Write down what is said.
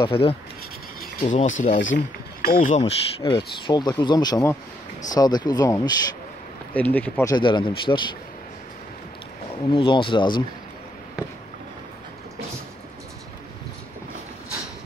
Mesafede uzaması lazım. O uzamış. Evet, soldaki uzamış ama sağdaki uzamamış. Elindeki parçayı değerlendirmişler. Onun uzaması lazım.